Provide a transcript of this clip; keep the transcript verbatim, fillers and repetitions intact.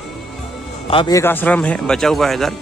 अब एक आश्रम है बचा हुआ है इधर।